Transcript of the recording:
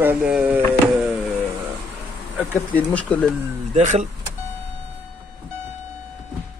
أكدت لي المشكل الداخل.